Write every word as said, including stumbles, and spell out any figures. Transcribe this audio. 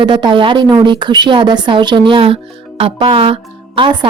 ತಯಾರಿ ನೋಡಿ ಖುಷಿಯಾದ ಸೌಜನ್ಯ, ಅಪ್ಪ, ಆ.